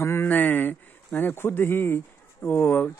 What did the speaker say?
मैंने खुद ही वो।